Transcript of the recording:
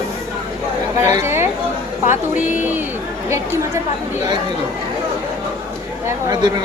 আবার আছে পাতুরি, ভেটকি মাছের পাতুরি। দেখো।